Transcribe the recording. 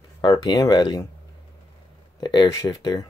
RPM value, the air shifter.